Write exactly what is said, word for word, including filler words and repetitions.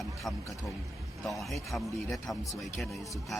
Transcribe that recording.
ทำกระทง ต่อให้ทำดีและทำสวยแค่ไหนสุดท้าย